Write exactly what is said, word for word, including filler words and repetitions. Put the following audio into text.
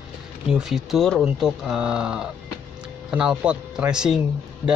New fitur untuk uh, knalpot racing.